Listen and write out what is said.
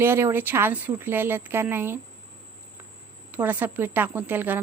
Layer एवढे छान सुटलेले आहेत का नाही. थोडंसं पीठ टाकून तेल गरम.